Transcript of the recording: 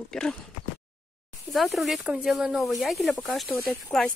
Супер. Завтра улиткам сделаю новый ягель, а пока что вот этот классный.